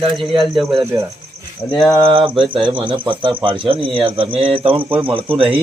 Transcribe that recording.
દાડા ચીડી આલી દેવું બધા પેલા. અલ્યા ભાઈ, તમે મને પત્તર ફાડશો ને યાર, તમને કોઈ મળતું નહીં.